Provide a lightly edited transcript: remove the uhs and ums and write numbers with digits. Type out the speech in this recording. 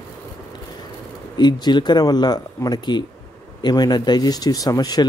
ఈ జీలకర్ర వల్ల మనకి ఏమైనా డైజెస్టివ్ సమస్యలు.